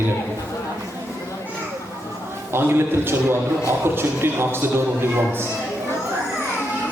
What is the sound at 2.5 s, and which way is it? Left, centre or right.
A man's voice, right.